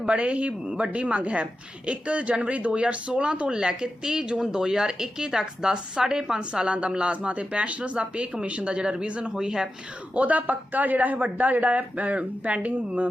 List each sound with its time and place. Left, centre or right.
0.1 s speech: right
9.3 s speech: centre
10.2 s speech: right